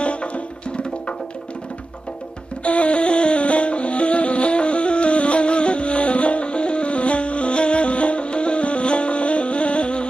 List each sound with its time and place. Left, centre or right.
0.0 s music: left
2.6 s music: left